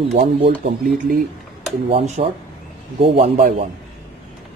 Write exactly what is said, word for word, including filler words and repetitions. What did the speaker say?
One bolt completely in one shot, go one by one.